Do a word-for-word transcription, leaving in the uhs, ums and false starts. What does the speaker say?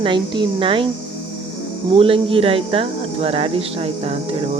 Ninety nine ಮೂಲಂಗಿ ರಾಯ್ತ ಅಥವಾ radish raita ಅಂತ ಹೇಳ್ಬೋದು.